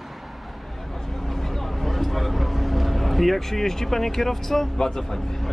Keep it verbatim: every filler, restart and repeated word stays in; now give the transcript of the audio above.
I jak się jeździ, panie kierowco? Bardzo fajnie.